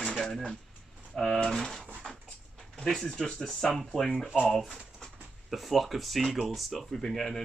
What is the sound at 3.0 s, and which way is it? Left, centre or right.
Speech, left.